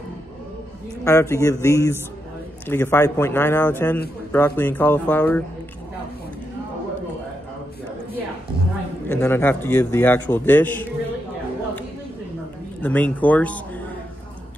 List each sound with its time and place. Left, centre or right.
1.0 s a man's voice: centre
9.1 s a man's voice: centre
12.8 s speech: centre